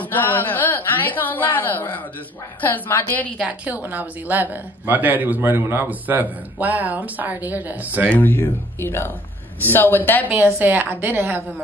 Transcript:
Nah, look, I ain't gonna lie though. Wow, just wow. Because my daddy got killed when I was 11. My daddy was murdered when I was 7. Wow, I'm sorry to hear that. Same to you. You know. Yeah. So with that being said, I didn't have him.